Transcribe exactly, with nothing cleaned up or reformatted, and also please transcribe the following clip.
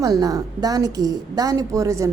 వలన దానికి దాని పూర్వజన్మ.